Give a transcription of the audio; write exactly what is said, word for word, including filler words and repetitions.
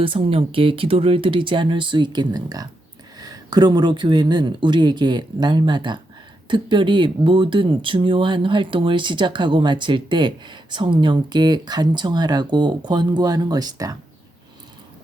성령께 기도를 드리지 않을 수 있겠는가? 그러므로 교회는 우리에게 날마다 특별히 모든 중요한 활동을 시작하고 마칠 때 성령께 간청하라고 권고하는 것이다.